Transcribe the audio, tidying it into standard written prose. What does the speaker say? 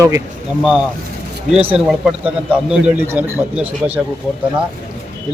ನಮ್ಮ BSN ಒಳಪಡ್ತಕ್ಕಂಥ 11 ಹಳ್ಳಿ ಜನಕ್ಕೆ ಮೊದಲನೇ ಶುಭಾಶಯಗಳು ಕೋರ್ತಾನ.